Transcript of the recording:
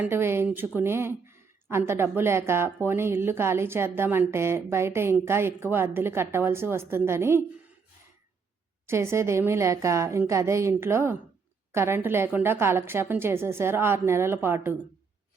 Current వేయించుకునే అంత డబ్బు లేక, పోనీ ఇల్లు ఖాళీ చేద్దామంటే బయట ఇంకా ఎక్కువ అద్దెలు కట్టవలసి వస్తుందని చేసేదేమీ లేక ఇంకా అదే ఇంట్లో కరెంటు లేకుండా కాలక్షేపం చేసేసారు 6 నెలల పాటు.